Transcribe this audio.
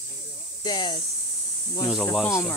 Dad was the farmer.